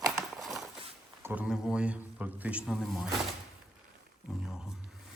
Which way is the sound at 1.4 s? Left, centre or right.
Centre.